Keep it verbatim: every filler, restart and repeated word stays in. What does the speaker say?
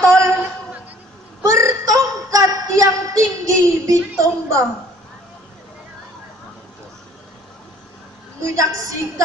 Bertongkat yang tinggi bitombang. Menyaksikan.